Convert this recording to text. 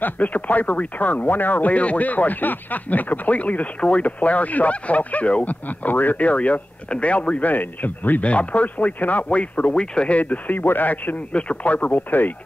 Mr. Piper returned 1 hour later on crutches and completely destroyed the flower shop talk show area and vowed revenge. Revenge. I personally cannot wait for the weeks ahead to see what action Mr. Piper will take.